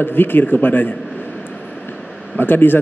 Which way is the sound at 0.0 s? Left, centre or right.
Left.